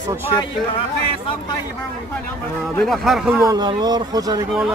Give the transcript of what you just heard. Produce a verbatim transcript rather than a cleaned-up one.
Sotishyapti. Bu yerda har xil mollar bor, xo'jalik mollari.